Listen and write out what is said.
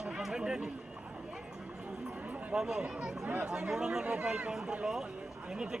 బాబు, 300 రూపాయల కౌంటర్లో ఎన్ని?